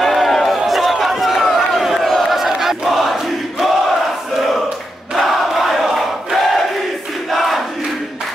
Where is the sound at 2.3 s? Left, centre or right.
Centre.